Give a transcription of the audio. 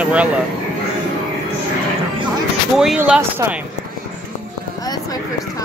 Cinderella. Who were you last time? That's my first time.